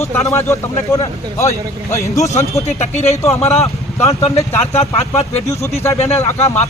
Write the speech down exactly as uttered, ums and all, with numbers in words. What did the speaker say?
હિન્દુસ્તાનમાં જો તમને કોને અ, હિન્દુ સંસ્કૃતિ ટકી રહી તો અમારા ત્રણ ત્રણ ને ચાર ચાર પાંચ પાંચ પેઢીઓ સુધી સાહેબ એને આખા.